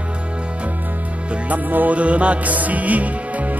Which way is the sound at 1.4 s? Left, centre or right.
Right.